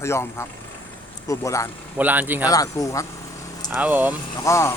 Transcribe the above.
พยอมครับสูตรโบราณ โบราณจริงครับ ตลาดภูครับ ครับผม แล้วก็